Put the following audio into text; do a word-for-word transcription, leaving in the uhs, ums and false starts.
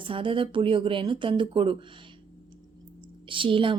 ಪ್ರಸಾದದ ಪುಳಿಯೋಗರೆಯನ್ನು ತಂದುಕೊಡು. Sheila.